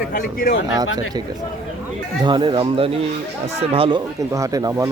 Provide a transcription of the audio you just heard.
আচ্ছা ঠিক আছে। ধানের আমদানি আছে ভালো, কিন্তু হাটে নামানো।